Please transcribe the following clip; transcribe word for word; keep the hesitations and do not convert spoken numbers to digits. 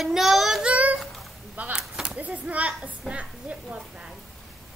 Another box. This is not a snap Ziploc bag.